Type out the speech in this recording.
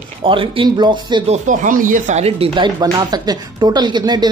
और इन ब्लॉक्स से दोस्तों हम ये सारे डिज़ाइन बना सकते हैं। टोटल कितने